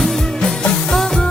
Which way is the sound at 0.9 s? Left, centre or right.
Centre.